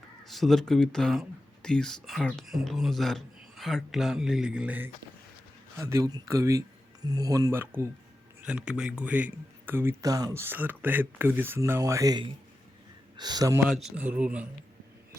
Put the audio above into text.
सदर कविता 30/8/2008ला लिहिली गेली आहे. आधी कवी मोहन बारकू, जानकीबाई गुहे कविता सादर आहेत. कवितेचं नाव आहे समाज ऋण.